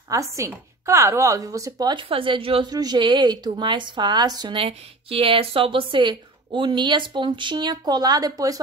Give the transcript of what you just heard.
Assim. Claro, óbvio, você pode fazer de outro jeito, mais fácil, né? Que é só você unir as pontinhas, colar, depois.